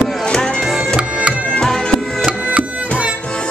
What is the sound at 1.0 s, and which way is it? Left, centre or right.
Music, right.